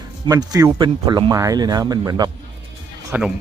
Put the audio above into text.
มัน feel เป็นผลไม้เลยนะ มันเหมือนแบบ ขนม